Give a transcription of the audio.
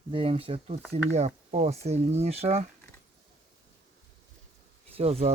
Дивимося, тут сім'я посильніша. Все.